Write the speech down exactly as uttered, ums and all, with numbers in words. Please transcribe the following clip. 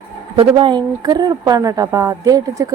അപ്പോൾ ഇത് ഭയങ്കര എളുപ്പമാണ് കേട്ടോ. അപ്പോൾ ആദ്യമായിട്ട് ചിക്കൻ.